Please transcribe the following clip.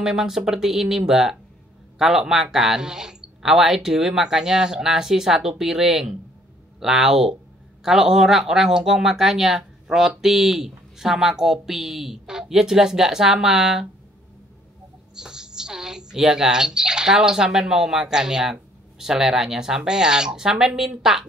Memang seperti ini, Mbak. Kalau makan, awake dhewe makannya nasi satu piring, lauk. Kalau orang orang Hongkong makannya roti sama kopi. Ya jelas nggak sama. Iya kan? Kalau sampean mau makannya seleranya sampean, sampean minta.